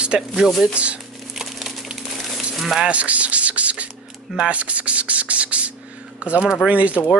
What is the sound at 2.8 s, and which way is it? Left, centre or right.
Speech, right.